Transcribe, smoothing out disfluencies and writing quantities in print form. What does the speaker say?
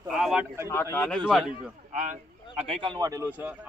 આ વાટ આ કાલે જ વાઢી છે. આ ગઈકાલનું વાઢેલું છે.